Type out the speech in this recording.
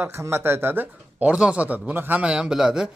Qimmat aytadi, arzon sotadi. Buni hamma ham biladi.